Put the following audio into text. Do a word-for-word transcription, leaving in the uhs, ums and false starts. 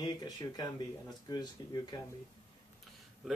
Unique as you can be and as good as you can be.